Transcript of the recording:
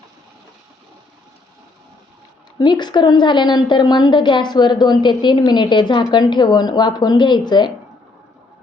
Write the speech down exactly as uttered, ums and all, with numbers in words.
Mix करून झाल्यानंतर मंद गॅसवर दोन ते तीन मिनिटे झाकण ठेवून वाफवून घ्यायचं आहे.